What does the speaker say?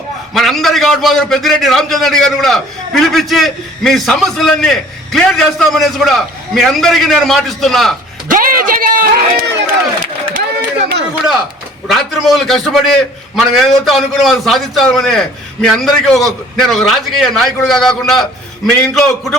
మనందరి God father Peddireddy Ramachandra Reddy గారిని కూడా పిలిపించి మీ సమస్యలన్నీ క్లియర్ చేస్తామనేసి కూడా మీ అందరికీ నేను మాటిస్తున్నా. అందరూ కూడా రాత్రి మొదలు కష్టపడి మనం ఏదైతే అనుకున్న వాళ్ళు సాధించాలని మీ అందరికీ నేను ఒక రాజకీయ నాయకుడిగా కాకుండా మీ ఇంట్లో కుటుంబ.